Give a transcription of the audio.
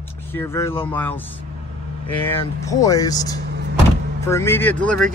Here, very low miles and poised for immediate delivery.